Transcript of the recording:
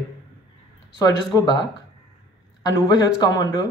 So I'll just go back, and over here it's come under